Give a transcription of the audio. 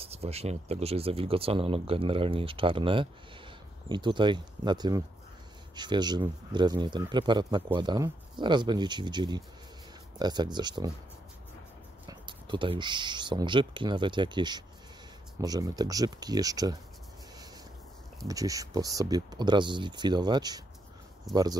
Właśnie od tego, że jest zawilgocone, ono generalnie jest czarne. I tutaj na tym świeżym drewnie ten preparat nakładam. Zaraz będziecie widzieli efekt zresztą. Tutaj już są grzybki nawet jakieś. Możemy te grzybki jeszcze gdzieś po sobie od razu zlikwidować w bardzo